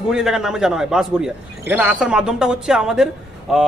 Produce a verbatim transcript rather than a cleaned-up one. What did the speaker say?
গড়িয়া জায়গার নামে জানা হয় বাঁশগড়িয়া। এখানে আসার মাধ্যমটা হচ্ছে আমাদের।